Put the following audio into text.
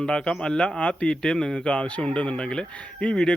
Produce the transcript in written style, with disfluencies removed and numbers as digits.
ഉണ്ടാക്കാം. അല്ല, ആ തീറ്റയും നിങ്ങൾക്ക് ആവശ്യമുണ്ടെന്നുണ്ടെങ്കിൽ ഈ വീഡിയോ.